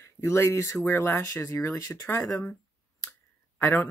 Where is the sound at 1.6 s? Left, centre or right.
Left.